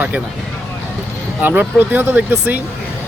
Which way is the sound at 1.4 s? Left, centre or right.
Right.